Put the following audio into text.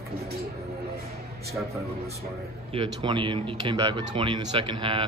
Committed, and then just got to play a little bit smarter. You had 20, and you came back with 20 in the second half.